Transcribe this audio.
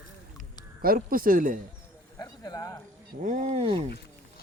கருப்பு செதில். ம்.